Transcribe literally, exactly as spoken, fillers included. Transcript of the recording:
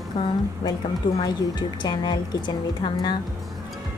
Welcome to my YouTube channel Kitchen with Hamna.